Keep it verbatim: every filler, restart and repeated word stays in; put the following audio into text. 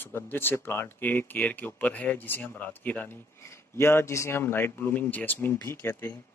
सुगंधित से प्लांट के केयर के ऊपर है, जिसे हम रात की रानी या जिसे हम night blooming jasmine भी कहते हैं।